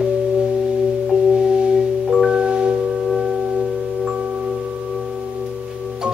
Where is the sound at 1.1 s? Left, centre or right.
Centre.